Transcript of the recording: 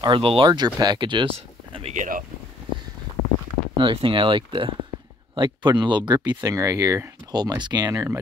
Are the larger packages. Let me get up. Another thing I like putting a little grippy thing right here to hold my scanner and my